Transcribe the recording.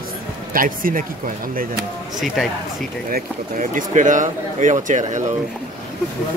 Type C না কি কয় আল্লাহ জানে। C type, C type. এক কথা। ডিসপ্লেটা ওই আমার চেহারা। হ্যালো।